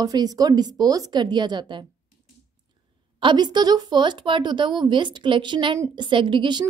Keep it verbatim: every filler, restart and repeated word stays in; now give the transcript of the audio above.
और फिर इसको डिस्पोज कर दिया जाता है। अब इसका जो फर्स्ट पार्ट होता है वो waste collection and segregation.